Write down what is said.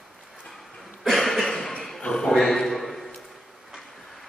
Odpověď.